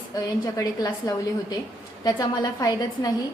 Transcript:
यांच्याकडे क्लास लावले होते, त्याचा मला फायदाच नाही.